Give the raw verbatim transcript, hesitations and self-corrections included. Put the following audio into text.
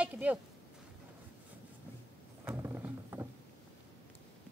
که بیو.